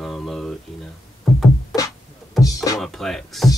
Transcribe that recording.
Mode, you know. I want plaques.